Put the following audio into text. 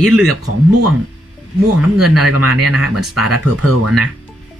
เหลือบของม่วง ม่วงน้ำเงินอะไรประมาณนี้นะฮะ เหมือน Stardust Purple นะ